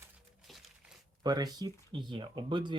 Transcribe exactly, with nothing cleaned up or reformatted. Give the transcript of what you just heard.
Перехід є. Обидві.